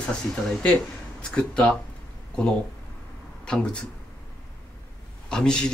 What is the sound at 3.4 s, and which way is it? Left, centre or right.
Speech, centre.